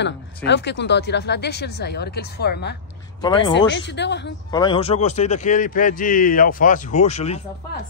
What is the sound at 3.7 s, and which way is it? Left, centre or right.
Speech, left.